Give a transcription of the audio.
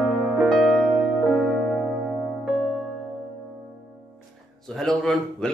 So hello everyone,